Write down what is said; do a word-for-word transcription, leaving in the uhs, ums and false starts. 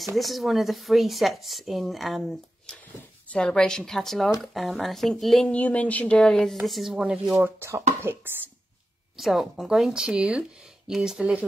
So this is one of the free sets in um, Sale-A-Bration catalogue, um, and I think, Lynn, you mentioned earlier that this is one of your top picks. So I'm going to use the little